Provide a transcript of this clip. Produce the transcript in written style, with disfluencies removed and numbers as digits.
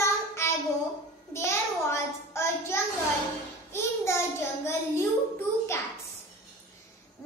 Long ago, there was a jungle. In the jungle lived two cats.